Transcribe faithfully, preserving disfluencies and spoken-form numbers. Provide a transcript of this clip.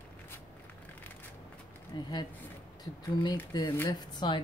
I had to, to make the left side.